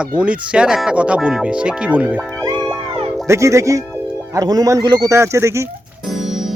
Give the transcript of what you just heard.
গণিত স্যার একটা কথা বলবে, সে কি বলবে দেখি দেখি। আর হনুমানগুলো কোথায় আছে দেখি।